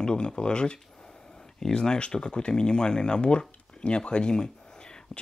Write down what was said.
Удобно положить. И знаешь, что какой-то минимальный набор необходимый.